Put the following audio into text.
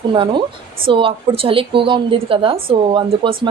So అప్పుడు చలి ఎక్కువగా ఉండేది కదా, సో అందుకోసం.